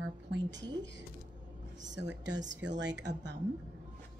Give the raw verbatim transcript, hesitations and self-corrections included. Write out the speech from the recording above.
More pointy, so it does feel like a bum.